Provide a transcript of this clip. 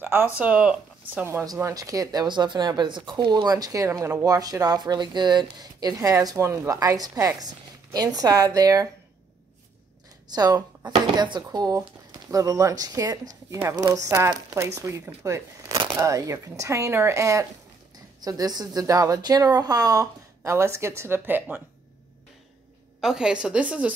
Also, someone's lunch kit that was left in there, but it's a cool lunch kit. I'm going to wash it off really good. It has one of the ice packs inside there. So I think that's a cool little lunch kit. You have a little side place where you can put your container at. So this is the Dollar General haul. Now let's get to the pet one. Okay, so this is a